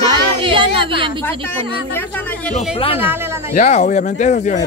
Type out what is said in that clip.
Y ya no habían bichos disponibles. Los planes. Ya, obviamente eso sí iban a